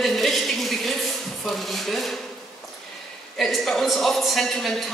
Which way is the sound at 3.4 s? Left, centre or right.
Centre.